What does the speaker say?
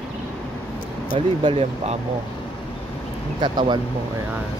Bali-bali ang paa mo. Yung katawan mo, ayan.